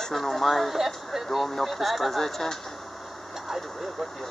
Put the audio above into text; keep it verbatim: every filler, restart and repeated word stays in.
Și unu mai două mii optsprezece.